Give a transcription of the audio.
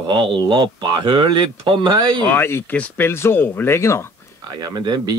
Hold opp, da. Hør litt på meg. Ja, ikke spill så overlegen, da. Ja, men den.